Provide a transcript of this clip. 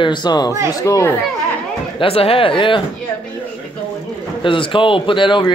Or something for school. That's a hat, yeah. Yeah, B need to go with it. Because it's cold, put that over your